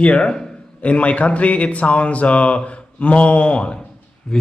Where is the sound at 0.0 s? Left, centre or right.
Left.